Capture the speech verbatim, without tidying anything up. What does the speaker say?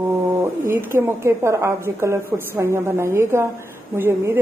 तो ईद के मौके पर आप ये कलरफुल सेवइयाँ बनाइएगा। मुझे उम्मीद।